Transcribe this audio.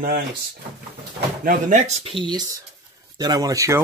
Nice. Now the next piece that I want to show.